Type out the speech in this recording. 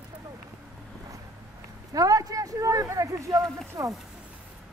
Dawajcie, ja się robię, tak już ja zatrzymam.